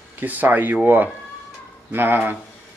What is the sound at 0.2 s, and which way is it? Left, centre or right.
Speech, right.